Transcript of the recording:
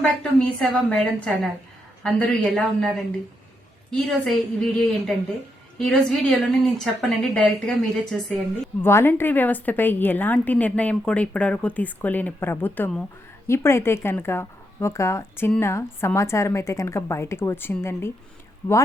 Back to Mee Seva madam channel. అందరూ ఎలా ఉన్నారండి? ఈరోజే ఈ వీడియో ఏంటంటే, ఈరోజు వీడియోలోనే నేను చెప్పనండి, డైరెక్ట్గా మీరే చూసేయండి. వాలంటరీ వ్యవస్థపై ఎలాంటి నిర్ణయం కూడా ఇప్పటివరకు తీసుకోలేని ప్రభుత్వము ఇప్పుడైతే కనుక ఒక చిన్న సమాచారం అయితే కనుక బయటకు వచ్చిందండి.